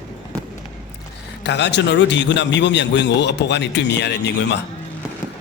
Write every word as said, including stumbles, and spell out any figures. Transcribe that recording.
ဒါကကျွန်တော်တို့ဒီခုနမီးပုံးပျံကွင်းကိုအပေါ်ကနေတွေ့မြင်ရတဲ့မြင်ကွင်းပါ။